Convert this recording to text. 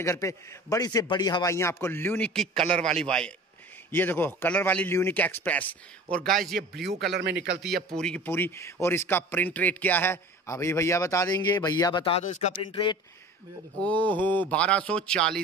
घर पे बड़ी से बड़ी हवाइयाँ आपको ल्यूनिक की कलर वाली वाई, ये देखो कलर वाली ल्यूनिक एक्सप्रेस। और गाइस ये ब्लू कलर में निकलती है पूरी की पूरी। और इसका प्रिंट रेट क्या है अभी भैया बता देंगे, भैया बता दो इसका प्रिंट रेट। ओहो 1240।